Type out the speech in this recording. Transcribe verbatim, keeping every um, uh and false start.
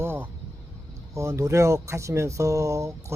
어, 노력하시면서.